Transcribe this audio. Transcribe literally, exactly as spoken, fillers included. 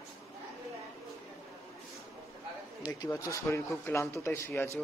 দেখতে পাচ্ছ শরীর খুব ক্লান্ত, তাই শুয়ে আছে।